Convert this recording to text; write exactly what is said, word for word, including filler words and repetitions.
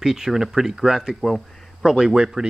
Picture and a pretty graphic. Well, probably we're pretty